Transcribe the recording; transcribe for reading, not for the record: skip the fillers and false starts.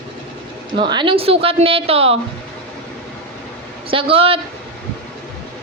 No, anong sukat nito? Sagot!